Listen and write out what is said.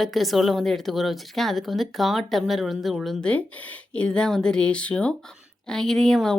சோளம் வந்து எடுத்து ஊற வச்சுருக்கேன். அதுக்கு வந்து 1/4 டம்ளர் வந்து உளுந்து, இதுதான் வந்து ரேஷியோ. இதையும்.